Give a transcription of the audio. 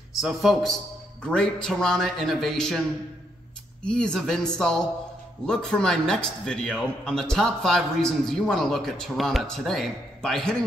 So folks, great Torana innovation, ease of install. Look for my next video on the top 5 reasons you want to look at Torana today by hitting